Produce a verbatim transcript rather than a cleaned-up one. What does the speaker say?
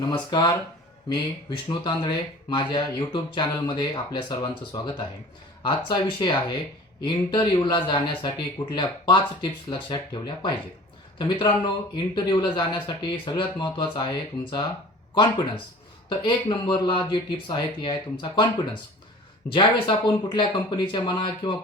नमस्कार, मी विष्णू तांदळे. माझ्या यूट्यूब चॅनलमध्ये आपल्या सर्वांचं स्वागत आहे. आजचा विषय आहे, इंटरव्ह्यूला जाण्यासाठी कुठल्या पाच टिप्स लक्षात ठेवल्या पाहिजेत. तर मित्रांनो, इंटरव्ह्यूला जाण्यासाठी सगळ्यात महत्त्वाचं आहे तुमचा कॉन्फिडन्स. तर एक नंबरला जी टिप्स आहे ती आहे तुमचा कॉन्फिडन्स. ज्यावेळेस आपण कुठल्या कंपनीच्या म्हणा किंवा